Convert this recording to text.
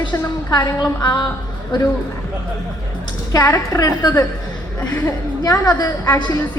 ും കാര്യങ്ങളും ആ ഒരു ക്യാരക്ടർ എടുത്തത് ഞാനത് ആക്ച്വലി.